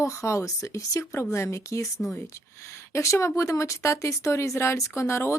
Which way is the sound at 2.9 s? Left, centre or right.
Left.